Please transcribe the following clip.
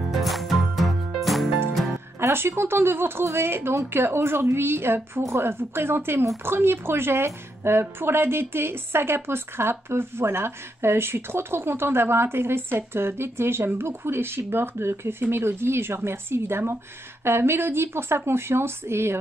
Alors je suis contente de vous retrouver donc aujourd'hui pour vous présenter mon premier projet pour la DT Sagapo Scrap. Voilà, je suis trop trop contente d'avoir intégré cette DT. J'aime beaucoup les chipboards que fait Mélodie et je remercie évidemment Mélodie pour sa confiance et